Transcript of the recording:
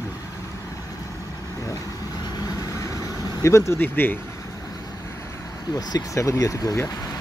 Yeah. Even to this day, it was 6-7 years ago, yeah.